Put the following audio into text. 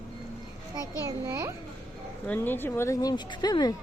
Bak ne? Anneciğim o da neymiş, küpe mi?